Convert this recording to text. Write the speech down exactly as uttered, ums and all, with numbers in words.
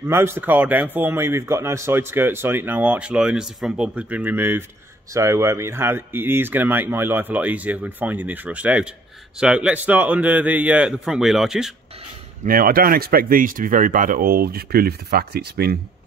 Most of the car down for me. We've got no side skirts on it, no arch liners, the front bumper's been removed. So um, it, has, it is gonna make my life a lot easier when finding this rust out. So let's start under the, uh, the front wheel arches. Now, I don't expect these to be very bad at all, just purely for the fact it's been